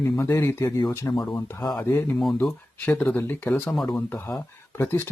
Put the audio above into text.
ನಿಮ್ಮದೇ ರೀತಿಯಾಗಿ ಯೋಚನೆ ಮಾಡುವಂತಹ, ಅದೇ ನಿಮ್ಮ ಒಂದು ಕ್ಷೇತ್ರದಲ್ಲಿ ಕೆಲಸ ಮಾಡುವಂತಹ ಪ್ರತಿಷ್ಠೆ.